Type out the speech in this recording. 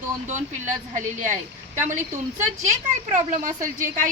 दोन दोन पिल्लं झालेली आहे. त्यामुळे तुमचं जे काही प्रॉब्लेम असेल, जे काही.